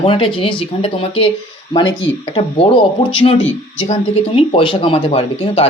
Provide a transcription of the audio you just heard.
এমন একটা জিনিস যেখানটা তোমাকে মানে কি একটা বড় অপরচুনিটি, যেখান থেকে তুমি পয়সা কামাতে পারবে, কিন্তু তার।